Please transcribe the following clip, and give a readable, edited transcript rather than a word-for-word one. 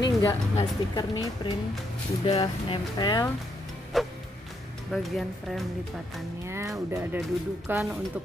Ini enggak stiker nih, print udah nempel. Bagian frame lipatannya udah ada dudukan untuk.